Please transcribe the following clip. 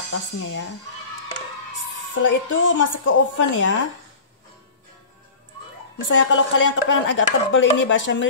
Atasnya ya. Setelah itu masuk ke oven ya. Misalnya kalau kalian kepengen agak tebel ini bechamel.